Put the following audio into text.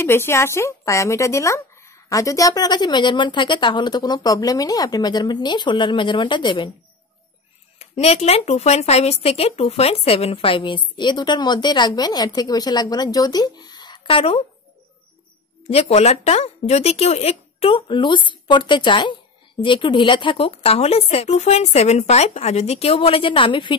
বেশি আসে, তাই আমি এটা দিলাম। আর যদি আপনার কাছে মেজারমেন্ট থাকে তাহলে তো কোনো প্রবলেমই নেই, আপনি মেজারমেন্ট নিয়ে শোল্ডার মেজারমেন্টটা দেবেন। নেকলাইন 2.5 ইঞ্চ থেকে 2.75 ইঞ্চ, এই দুটার মধ্যেই রাখবেন, এর থেকে বেশি লাগবে না। যদি কারো যে কলারটা যদি কেউ একটু লুজ পড়তে চায়, যে একটু ঢিলা থাকুক, তাহলে 2.75। আর যদি কেউ বলে যে না আমি ফিট